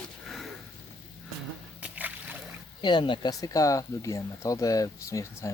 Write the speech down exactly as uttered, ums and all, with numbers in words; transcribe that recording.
Jeden na klasyka, drugi na metodę, w sumie w tym samym.